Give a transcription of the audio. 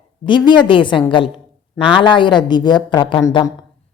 திவ்ய தேசங்கள் 4000 திவ்ய பிரபந்தம்.